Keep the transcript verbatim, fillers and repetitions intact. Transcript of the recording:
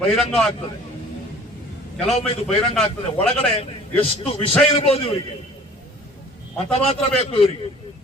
ಬಹಿರಂಗ ಆಗ್ತದೆ. ಕೆಲವೊಮ್ಮೆ ಇದು ಬಹಿರಂಗ ಆಗ್ತದೆ. ಒಳಗಡೆ ಎಷ್ಟು ವಿಷ ಇರ್ಬೋದು ಇವರಿಗೆ. ಮತ ಮಾತ್ರ ಬೇಕು ಇವರಿಗೆ.